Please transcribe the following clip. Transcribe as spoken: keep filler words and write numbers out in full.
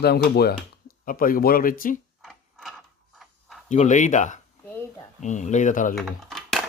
그다음 그 뭐야? 아빠 이거 뭐라 그랬지? 이거 레이더. 레이더. 응, 레이더 달아주고.